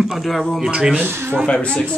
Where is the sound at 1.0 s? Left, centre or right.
Right.